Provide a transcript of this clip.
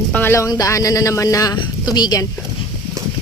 Pangalawang daanan na naman na tubigan.